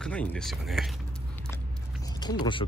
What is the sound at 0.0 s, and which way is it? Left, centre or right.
Speech, centre.